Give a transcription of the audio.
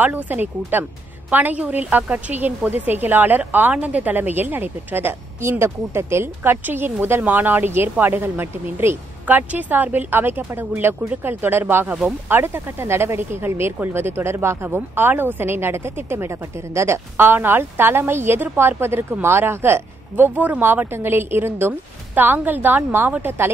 ஆலோசனைக் கூட்டம் பனையூரில் அக்கட்சியின் பொதுச் செயலாளர் ஆனந்த் தலைமையில் நடைபெற்றது. இந்த கூட்டத்தில் கட்சியின் முதல் மாநாடு ஏற்பாடுகள் மட்டுமின்றி கட்சி சார்பில் அமைக்கப்பட உள்ள குழுக்கள் தொடர்பாகவும் அடுத்த கட்ட நடவடிக்கைகள் மேற்கொள்வது தொடர்பாகவும் ஆலோசனை நடத்த திட்டமிடப்பட்டிருந்தது. ஆனால் தலைமை எதிர்பார்ப்பதற்கு மாறாக ஒவ்வொரு மாவட்டங்களில் இருந்தும் தாங்கள்தான் மாவட்ட